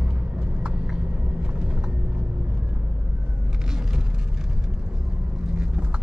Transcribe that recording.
(no speech)